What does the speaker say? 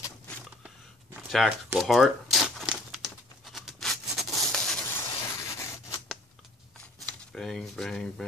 Tactical heart. Bang, bang, bang.